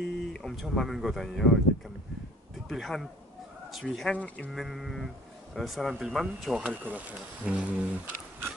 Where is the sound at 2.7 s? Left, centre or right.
Centre.